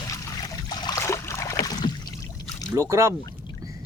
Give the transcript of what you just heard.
Blue crab.